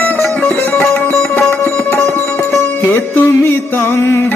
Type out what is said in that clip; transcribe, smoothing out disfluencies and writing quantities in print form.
কে তুমি তন্দ্রা।